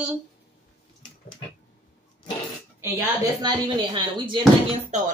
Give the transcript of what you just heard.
And y'all, that's not even it, honey. We just not getting started.